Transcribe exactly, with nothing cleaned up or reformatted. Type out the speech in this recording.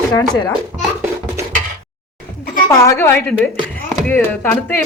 കാണിച്ചു തരാം. പാകമായിട്ടുണ്ട്. ഇത് തണുത്ത്.